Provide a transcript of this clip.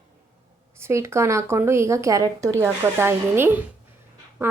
Sweet corn ಹಾಕ್ಕೊಂಡು ಈಗ carrot ತುರಿ ಹಾಕ್ಕೋತಾ ಇದ್ದೀನಿ.